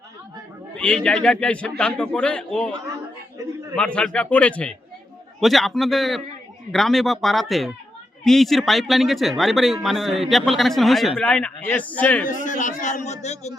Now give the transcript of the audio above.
তো এই জায়গাটাই সিদ্ধান্ত করে ও মার্শালটা করেছে। বলছি, আপনাদের গ্রামে বা পাড়াতে পিএইচইর পাইপ লাইন গেছে বাড়ি বাড়ি, মানে tap call connection হয়েছে? পাইপলাইন এসছে। রাস্তার মধ্যে।